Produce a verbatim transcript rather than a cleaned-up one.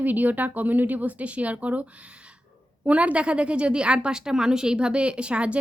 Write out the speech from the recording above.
ভিডিওটা কমিউনিটি পোস্টে শেয়ার করো। ওনার দেখা দেখে যদি আর পাঁচটা মানুষ এইভাবে সাহায্যের।